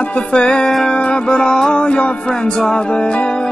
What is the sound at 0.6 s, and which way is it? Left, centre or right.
Music, centre.